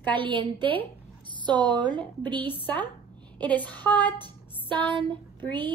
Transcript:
Caliente, sol, brisa. It is hot, sun, breeze.